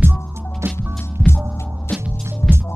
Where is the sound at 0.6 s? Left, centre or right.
Right.